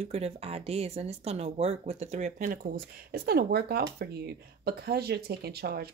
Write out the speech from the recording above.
Lucrative ideas, and it's going to work with the Three of Pentacles. It's going to work out for you because you're taking charge.